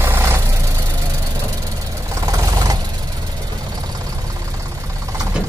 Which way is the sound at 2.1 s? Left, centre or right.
Right.